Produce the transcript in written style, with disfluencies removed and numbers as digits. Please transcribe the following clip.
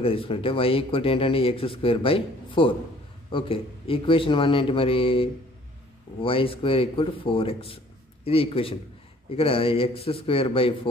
తీసుకుంటే y equal to ఏంటంటే x square by 4. Okay, equation 1 ఏంటి మరి? Y square equal to 4x. ఇది ఈక్వేషన్. ఇక్కడ X square by 4.